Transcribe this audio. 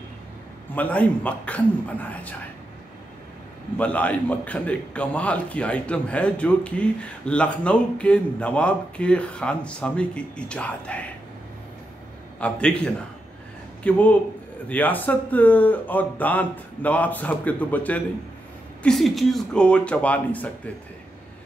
मलाई मक्खन बनाया जाए। मलाई मक्खन एक कमाल की आइटम है जो कि लखनऊ के नवाब के खानसामे की इजाद है। आप देखिए ना कि वो रियासत और दांत नवाब साहब के तो बचे नहीं, किसी चीज़ को वो चबा नहीं सकते थे।